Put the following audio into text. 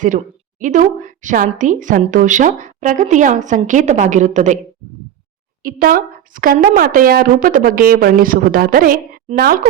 ಇದು ಶಾಂತಿ, ಸಂತೋಷ, ಪ್ರಗತಿಯ ಸಂಕೇತವಾಗಿರುತ್ತದೆ. ಇತ್ತ ಸ್ಕಂದಮಾತೆಯ ರೂಪದ ಬಗ್ಗೆ ವರ್ಣಿಸುವುದಾದರೆ, ನಾಲ್ಕು.